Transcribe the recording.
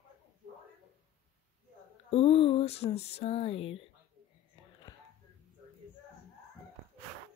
Ooh, what's inside?